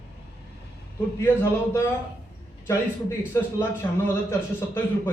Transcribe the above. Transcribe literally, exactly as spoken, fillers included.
तो T S झाला होता चाळीस कोटी एकसष्ट लाख शहाण्णव हजार चारशे सत्तावीस रुपये.